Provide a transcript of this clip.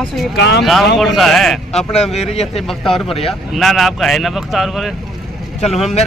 काम कौन सा है? अपना मेरे जैसे बख्तावरपुर या। ना ना, आपका है ना बख्तावरपुर। चलो हम।